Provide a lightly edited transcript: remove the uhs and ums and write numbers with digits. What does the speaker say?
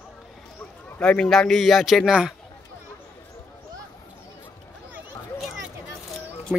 Đây mình đang đi trên.